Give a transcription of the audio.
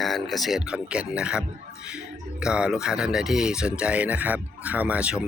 านเกษตรขอนแก่นนะครับ ก็ลูกค้าท่านใดที่สนใจนะครับ เข้ามาชม